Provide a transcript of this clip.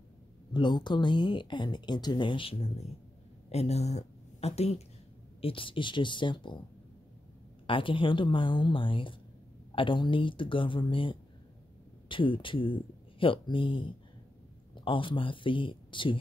locally and internationally. And I think it's just simple. I can handle my own life. I don't need the government to help me off my feet, to